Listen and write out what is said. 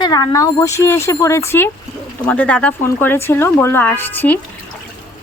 রান্নাও বসিয়ে এসে পড়েছি। তোমাদের দাদা ফোন করেছিল, বললো আসছি।